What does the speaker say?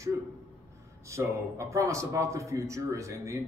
True. So a promise about the future is in the